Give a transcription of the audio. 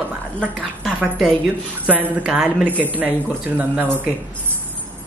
നല്ല കട്ട എഫക്റ്റ് ആയിരിക്കും. സോ അതിനകത്ത് കാലുമ്മൽ കെട്ടിനായിരിക്കും കുറച്ചുകൂടി നന്നാവും. ഓക്കെ.